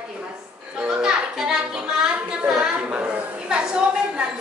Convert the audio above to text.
แล้วก็กล่าวอิตาดากิมัสนะคะ 今正面なん。